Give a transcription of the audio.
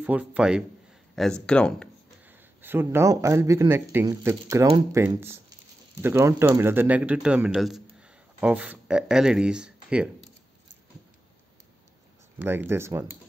4, 5 as ground. So now I'll be connecting the ground pins, the ground terminal, the negative terminals of LEDs here, like this one.